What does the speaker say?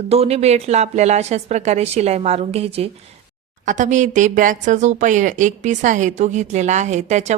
दोन्ही बेल्टला आपल्याला अशाच प्रकारे शिलाई मारून घ्यायची. आता मी इथे बॅगचा जो एक पीस आहे तो घेतलेला आहे. त्याच्या.